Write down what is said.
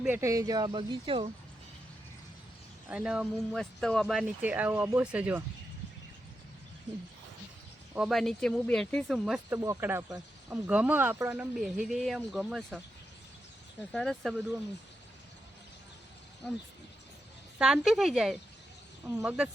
બેઠો એ જો આ બગીચો અને હું મસ્ત ઓબા નીચે, આ ઓબો છે જો, ઓબા નીચે હું બેઠી છું મસ્ત બોકડા પર. આમ ગમે આપણને, આમ બેસી રહીએ, આમ ગમે છે. તો સરસ છે બધું. આમ આમ શાંતિ થઈ જાય, આમ મગજ.